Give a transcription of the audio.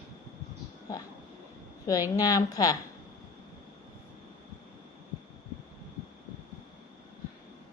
ค่ะ สวยงามค่ะ